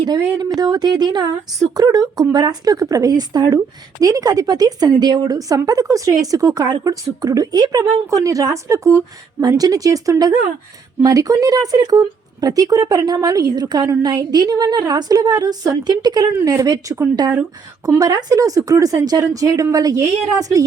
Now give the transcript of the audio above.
28వ తేదీన శుక్రుడు కుంభరాశిలోకి ప్రవేశిస్తాడు. దీనికి అధిపతి శనిదేవుడు. సంపదకు శ్రేయస్సుకు కారకుడు శుక్రుడు. ఈ ప్రభావం కొన్ని రాశులకు మంచిని చేస్తుండగా మరికొన్ని రాశులకు ప్రతికూల పరిణామాలు ఎదురుకానున్నాయి. దీనివల్ల రాసుల వారు సొంతింటి కలను నెరవేర్చుకుంటారు. కుంభరాశిలో శుక్రుడు సంచారం చేయడం వల్ల ఏ ఏ రాశులు